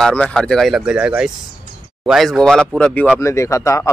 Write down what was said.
में हर जगह ही लग जाए गाइस। गाइस वो वाला पूरा व्यू आपने देखा था।